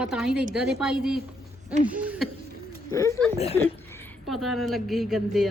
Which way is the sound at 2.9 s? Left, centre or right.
Centre.